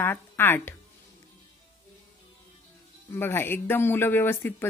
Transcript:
7, 8. बघा, एकदम मुलं व्यवस्थित.